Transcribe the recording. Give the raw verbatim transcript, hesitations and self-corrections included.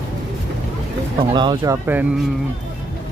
ของเราจะเป็น